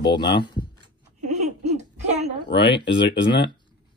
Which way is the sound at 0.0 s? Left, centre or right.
Left.